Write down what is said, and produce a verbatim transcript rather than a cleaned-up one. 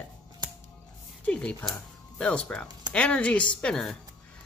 Jigglypuff, Bellsprout, Energy Spinner.